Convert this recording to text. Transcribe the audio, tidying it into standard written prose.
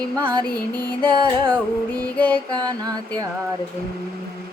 મારી નીંદર ઉડી ગઈ કાના ત્યાર દિન.